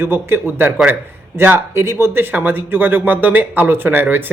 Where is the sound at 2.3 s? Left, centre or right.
Right.